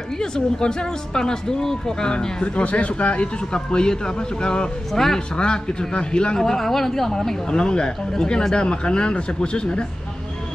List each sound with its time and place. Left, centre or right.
0.2 s speech: centre
4.9 s speech: centre
5.3 s speech: left
6.4 s speech: centre